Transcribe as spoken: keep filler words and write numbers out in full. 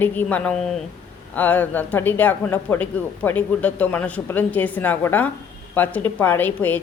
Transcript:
కడిగి మనం తడి లేకుండా పొడి పొడిగుడ్డతో మనం శుభ్రం చేసినా కూడా పచ్చడి పాడైపోయే.